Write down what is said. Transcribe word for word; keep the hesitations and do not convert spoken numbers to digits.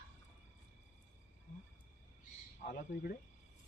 आला तो इकडे.